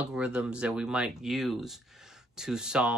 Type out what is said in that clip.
Algorithms that we might use to solve.